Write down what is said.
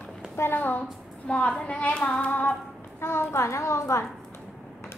เพื่อนนั่งลงหมอบทำยังไงหมอบนั่งลงก่อนนั่งลงก่อน